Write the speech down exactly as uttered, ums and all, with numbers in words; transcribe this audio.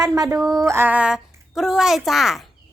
มาดูอ่ากล้วยจ้า